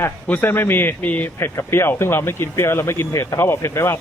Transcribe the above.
วุ้นเส้นไม่มี มีเผ็ดกับเปรี้ยว ซึ่งเราไม่กินเปรี้ยวเราไม่กินเผ็ด แต่เขาบอกเผ็ดไม่มาก